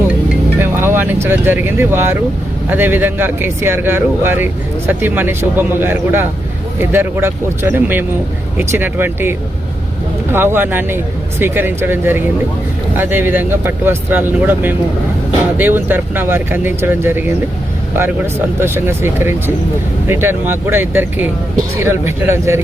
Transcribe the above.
మేము ఆహ్వానించడం జరిగింది. వారు అదేవిధంగా కేసీఆర్ గారు, వారి సతీమణి శోభమ్మ గారు కూడా ఇద్దరు కూడా కూర్చొని మేము ఇచ్చినటువంటి ఆహ్వానాన్ని స్వీకరించడం జరిగింది. అదేవిధంగా పట్టు వస్త్రాలను కూడా మేము దేవుని తరపున వారికి అందించడం జరిగింది. వారు కూడా సంతోషంగా స్వీకరించి రిటర్న్ మాకు కూడా ఇద్దరికి చీరలు పెట్టడం జరిగింది.